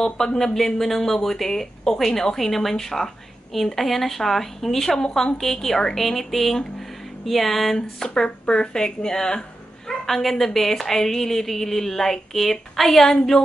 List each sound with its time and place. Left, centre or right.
0.0 s speech: centre
7.7 s speech: centre
9.8 s speech: centre